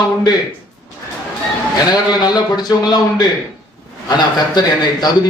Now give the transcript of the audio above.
உண்டு, எனக்காட்டில நல்லா படிச்சவங்க எல்லாம் உண்டு. ஆனா கர்த்தர் என்னை தகுதி.